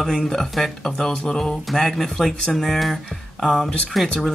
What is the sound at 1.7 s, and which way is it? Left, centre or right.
Speech, centre.